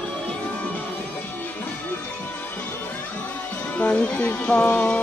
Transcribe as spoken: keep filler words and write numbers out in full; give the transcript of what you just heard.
Quanti.